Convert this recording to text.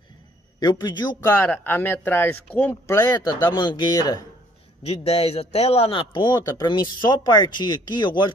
Eu pedi o cara a metragem completa da mangueira de 10 até lá na ponta, pra mim só partir aqui. Eu gosto de